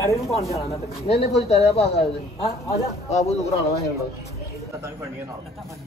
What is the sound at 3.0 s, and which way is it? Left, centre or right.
Speech, left.